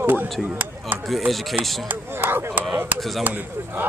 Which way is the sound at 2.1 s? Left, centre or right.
Right.